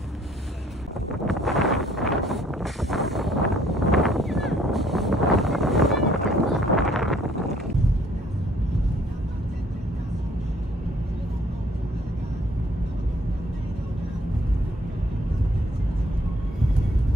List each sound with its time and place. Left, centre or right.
1.2 s vehicle: centre